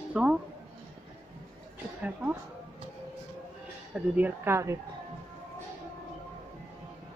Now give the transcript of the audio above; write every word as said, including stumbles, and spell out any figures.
شوف هذا، هادو ديال كاغيط.